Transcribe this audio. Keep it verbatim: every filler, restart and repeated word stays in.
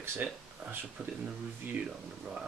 Fix it. I shall put it in the review that I'm going to write.